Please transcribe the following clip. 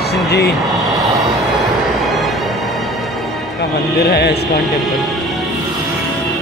कृष्ण जी का मंदिर है, इस्कॉन टेम्पल।